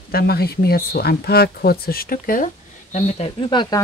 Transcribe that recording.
Da mache ich mir jetzt so ein paar kurze Stücke, damit der Übergang